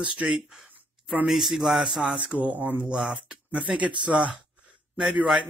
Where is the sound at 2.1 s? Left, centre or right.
Right.